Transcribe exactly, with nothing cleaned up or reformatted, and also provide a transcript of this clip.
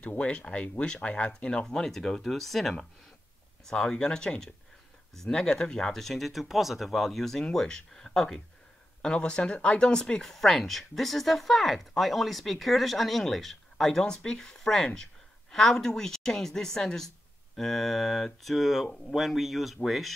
To wish. I wish I had enough money to go to cinema. So how are you gonna change it? It's negative, you have to change it to positive while using wish. Okay, another sentence. I don't speak French. This is the fact. I only speak Kurdish and English. I don't speak French. How do we change this sentence uh, to when we use wish?